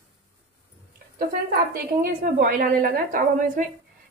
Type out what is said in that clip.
तो फ्रेंड्स आप देखेंगे इसमें बॉईल आने लगा है। तो अब हम इसमें